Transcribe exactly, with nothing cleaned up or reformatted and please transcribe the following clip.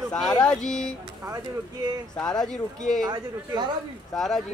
सारा जी, सारा जी रुकिए, सारा जी रुकिए, सारा जी रुकिए, सारा जी। सारा जी।